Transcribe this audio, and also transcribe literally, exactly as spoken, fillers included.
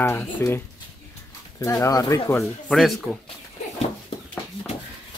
Ah, sí. Se miraba rico el fresco. Sí.